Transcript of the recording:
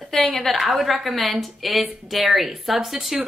Thing that I would recommend is dairy. Substitute